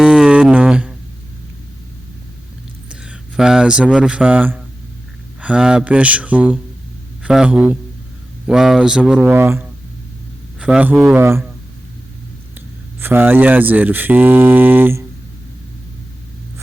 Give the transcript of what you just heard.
ফা জবর ফা, হা পেশ হু, ফাহু, ওয়াও জবর ওয়া, ফাহুয়া, ফা ইয়া জের ফি।